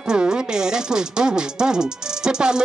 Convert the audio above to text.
E merece uns burro, burro. Cê falou.